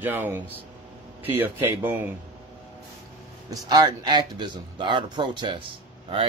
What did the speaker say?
Jones, PFK Boom. This art and activism, the art of protest. All right.